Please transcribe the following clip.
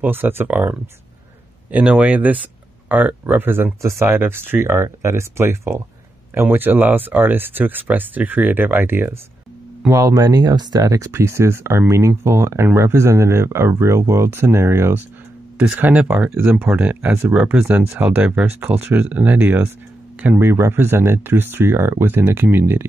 Sets of arms. In a way, this art represents the side of street art that is playful, and which allows artists to express their creative ideas. While many of Statik's pieces are meaningful and representative of real-world scenarios, this kind of art is important as it represents how diverse cultures and ideas can be represented through street art within a community.